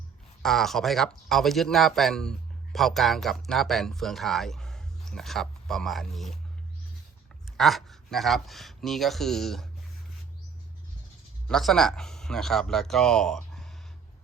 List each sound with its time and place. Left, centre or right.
0.4 s speech: centre
7.5 s speech: centre
11.4 s speech: centre